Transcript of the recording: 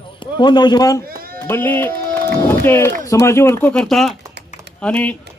वो नौजवान बल्ली आमचे समाजी वर्को करता आणि.